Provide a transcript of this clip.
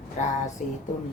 ราศีตุล